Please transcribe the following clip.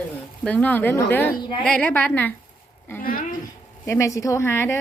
เบิ่งน้องเด้อลูกเด้อ ได้แล้วบัตรนะ เดี๋ยวแม่สิโทรหาเด้อ.